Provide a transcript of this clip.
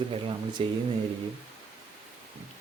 കാര്യങ്ങളും നമ്മൾ ചെയ്യുന്നതായിരിക്കും.